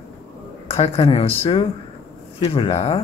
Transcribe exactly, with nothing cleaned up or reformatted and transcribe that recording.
Calcaneus, fibula.